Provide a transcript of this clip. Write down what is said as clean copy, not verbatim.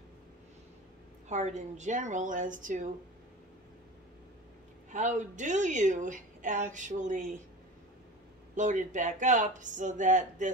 Hard in general as to how do you actually load it back up so that